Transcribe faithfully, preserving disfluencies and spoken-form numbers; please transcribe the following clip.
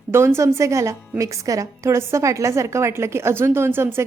दोन चमचे घाला, मिक्स करा. थोडंसं फाटल्यासारखं वाटलं की अजून दोन चमचे.